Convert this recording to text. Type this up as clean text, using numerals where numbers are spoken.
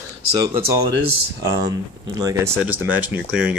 So that's all it is. Like I said, just imagine you're clearing